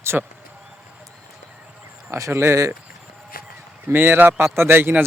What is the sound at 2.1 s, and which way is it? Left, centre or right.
Speech, right.